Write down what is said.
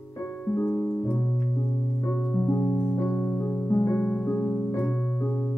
(no speech)